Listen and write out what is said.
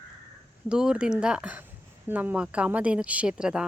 ದೂರದಿಂದ ನಮ್ಮ ಕಾಮಧೇನು ಕ್ಷೇತ್ರದ.